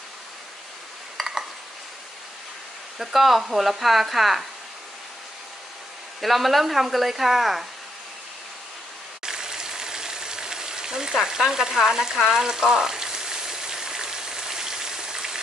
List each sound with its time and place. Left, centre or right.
3.0 s speech: centre
6.2 s speech: centre
9.2 s a sound: centre